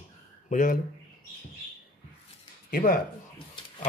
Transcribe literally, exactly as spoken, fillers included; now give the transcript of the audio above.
বোঝা গেল? এবার।